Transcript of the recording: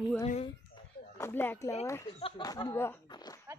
बुआ है, black lover बुआ।